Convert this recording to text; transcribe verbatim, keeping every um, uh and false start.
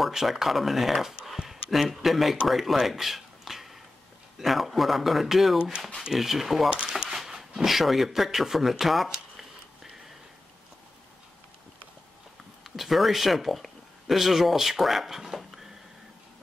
Works. I cut them in half. They, they make great legs. Now, what I'm gonna do is just go up and show you a picture from the top. It's very simple. This is all scrap.